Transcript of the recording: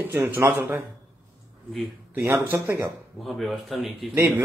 चुनाव चल रहे हैं जी, तो यहाँ रुक सकते हैं क्या आप? वहाँ व्यवस्था नहीं थी। नहीं।